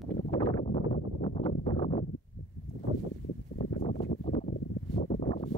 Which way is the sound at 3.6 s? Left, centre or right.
Centre.